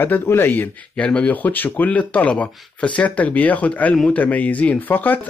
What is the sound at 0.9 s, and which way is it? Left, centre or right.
Speech, centre.